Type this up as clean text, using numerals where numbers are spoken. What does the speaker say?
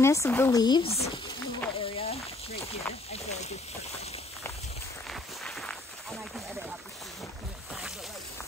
Of the leaves. Little area right here, I feel like is perfect. And I can edit out the screen too, it's fine, but like.